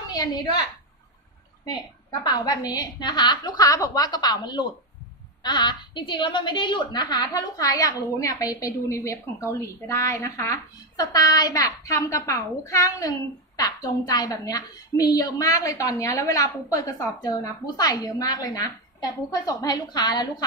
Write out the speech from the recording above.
มีอันนี้ด้วย นี่กระเป๋าแบบนี้นะคะ ลูกค้าบอกว่ากระเป๋ามันหลุด นะคะ จริงๆแล้วมันไม่ได้หลุดนะคะ ถ้าลูกค้าอยากรู้เนี่ยไปดูในเว็บของเกาหลีก็ได้นะคะ สไตล์แบบทำกระเป๋าข้างหนึ่งแบบจงใจแบบเนี้ย มีเยอะมากเลยตอนเนี้ยแล้วเวลาปูเปิดกระสอบเจอนะปูใส่เยอะมากเลยนะ แต่ปูเคยส่งไปให้ลูกค้าแล้วลูกค้า